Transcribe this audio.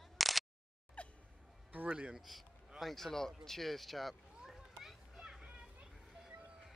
Brilliant. Thanks a lot. Cheers, chap.